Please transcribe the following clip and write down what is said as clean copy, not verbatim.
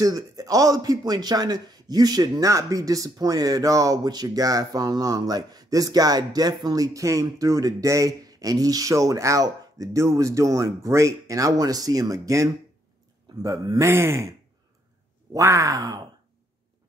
To all the people in China, you should not be disappointed at all with your guy Fanlong. Like, this guy definitely came through today and he showed out. The dude was doing great, and I want to see him again. But man, wow.